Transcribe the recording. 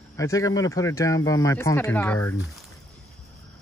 I think I'm going to put it down by my Just cut it off. pumpkin garden.